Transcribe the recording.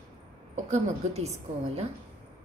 ఒక మగ్గు తీసుకోవాలా.